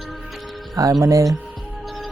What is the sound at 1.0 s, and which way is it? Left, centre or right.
Music, right.